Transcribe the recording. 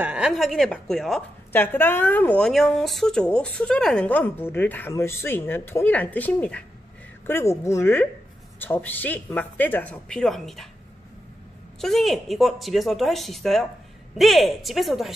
확인해 봤고요. 자, 그 다음 원형 수조. 수조라는 건 물을 담을 수 있는 통이란 뜻입니다. 그리고 물, 접시, 막대자석 필요합니다. 선생님, 이거 집에서도 할 수 있어요? 네, 집에서도 할